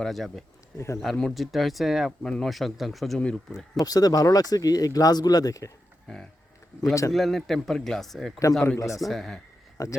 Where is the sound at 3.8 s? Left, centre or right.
Left.